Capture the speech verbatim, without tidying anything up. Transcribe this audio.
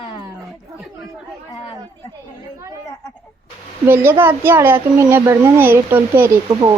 വലിയ താത്തി ആളെയാക്കും പിന്നെ ഇവിടുന്ന് നേരിട്ട് ഒരു പെരേക്ക് പോകും.